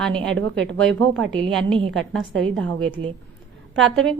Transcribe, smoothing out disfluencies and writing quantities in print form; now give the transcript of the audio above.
आणि ॲडव्होकेट वैभव पाटील यांनीही घटनास्थळी धाव घेतली. प्राथमिक.